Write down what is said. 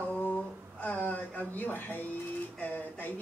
又以為係第二啲。